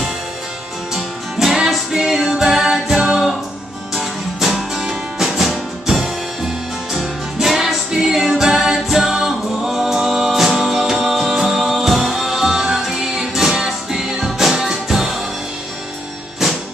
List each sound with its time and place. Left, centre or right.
0.9 s music: centre